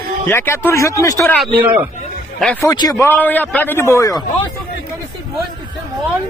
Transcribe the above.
E aqui é tudo junto misturado, menino. É futebol e a pega de boi, ó. Nossa, esse boi que você mole.